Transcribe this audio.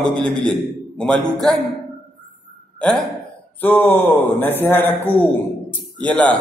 Berbilion-bilion. Memalukan. Eh? So, nasihat aku ialah